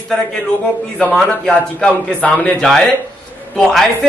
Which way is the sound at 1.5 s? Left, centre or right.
Centre.